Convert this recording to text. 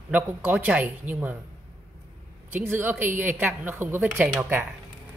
Nó cũng có chảy nhưng mà chính giữa cái cặng nó không có vết chảy nào cả.